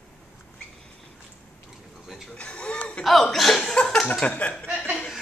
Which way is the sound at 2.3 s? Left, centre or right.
Left.